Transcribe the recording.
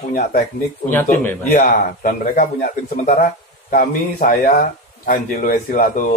Punya teknik untuk punya tim ya, Pak? Iya, dan mereka punya tim. Sementara kami, saya, Angelo Esilato